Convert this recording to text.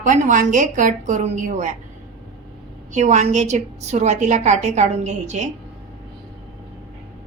आपण वांगे कट करून घेऊया. हे वांग्याचे सुरुवातीला काटे काढून घ्यायचे.